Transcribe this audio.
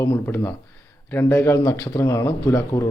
ഉൾപ്പെടുന്ന 2.25 നക്ഷത്രങ്ങളാണ് തുലാക്കൂർ.